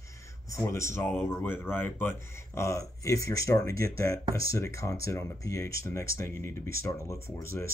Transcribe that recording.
before this is all over with, right? But if you're starting to get that acidic content on the pH, the next thing you need to be starting to look for is this.